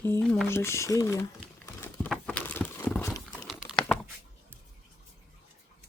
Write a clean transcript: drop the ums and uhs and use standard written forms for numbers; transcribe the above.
І, може, ще є.